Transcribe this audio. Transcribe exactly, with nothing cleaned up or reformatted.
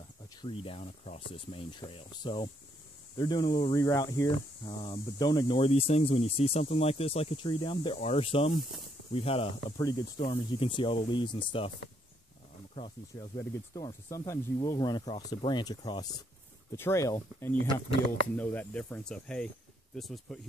A tree down across this main trail. So they're doing a little reroute here, um, but don't ignore these things when you see something like this, like a tree down. There are some. We've had a, a pretty good storm, as you can see all the leaves and stuff um, across these trails. We had a good storm. So sometimes you will run across a branch across the trail, and you have to be able to know that difference of, hey, this was put here.